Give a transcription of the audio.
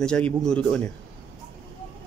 Kena cari bunga tu kat mana?